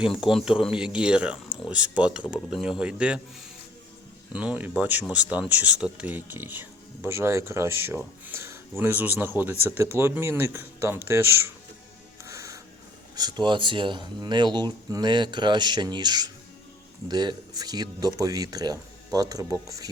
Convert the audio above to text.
Контуром Єгера. Ось патрубок до нього йде. Ну і бачимо стан чистоти, який бажає кращого. Внизу знаходиться теплообмінник, там теж ситуація не краща, ніж де вхід до повітря. Патрубок вхід.